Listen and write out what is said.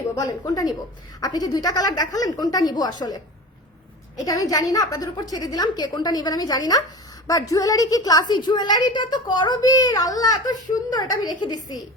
বলেন কোনটা নিব? আপনি যে দুইটা কালার দেখালেন, কোনটা নিব আসলে এটা আমি জানি না, আপনাদের উপর ছেড়ে দিলাম, কে কোনটা নিবেন আমি জানি না। বাট জুয়েলারি কি ক্লাসি, জুয়েলারিটা তো করবীর, আল্লাহ এত সুন্দর, এটা আমি রেখে দিছি।